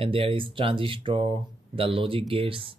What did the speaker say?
And there is transistor, the logic gates.